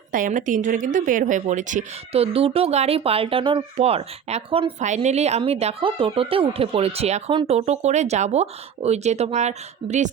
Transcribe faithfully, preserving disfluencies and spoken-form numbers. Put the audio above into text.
তাই আমরা তিনজনে কিন্তু বের হয়ে পড়েছি। তো দুটো গাড়ি পাল্টানোর পর এখন ফাইনালি আমি দেখো টোটোতে উঠে পড়েছি। এখন টোটো করে যাব ওই যে তোমার ব্রিজ।